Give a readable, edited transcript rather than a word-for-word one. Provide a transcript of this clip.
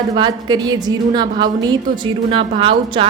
વાત કરીએ જીરુના ભાવની, તો જીરુના ભાવ 4.